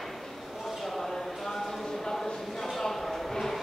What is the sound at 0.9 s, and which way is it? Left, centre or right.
Clip-clop, centre.